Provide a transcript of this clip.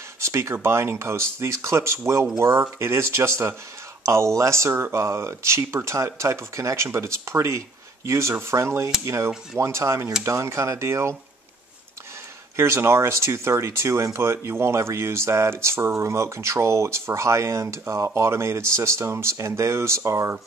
Speaker binding posts. These clips will work. It is just a lesser, cheaper type of connection, but it's pretty user-friendly, you know, one time and you're done kind of deal. Here's an RS-232 input. You won't ever use that. It's for remote control. It's for high-end automated systems, and those are